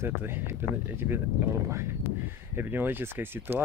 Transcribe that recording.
Этой эпидемиологической ситуации.